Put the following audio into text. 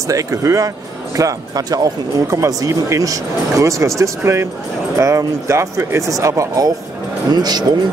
Eine Ecke höher. Klar, hat ja auch ein 0,7 Inch größeres Display. Dafür ist es aber auch ein Schwung.